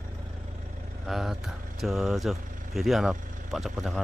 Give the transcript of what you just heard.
아따, 저 별이 하나 반짝반짝.